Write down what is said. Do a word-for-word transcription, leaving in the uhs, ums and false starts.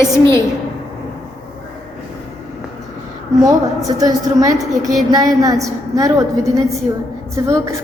Семей. Мова — це той інструмент, який єднає націю, народ в єдине ціле. Це великий.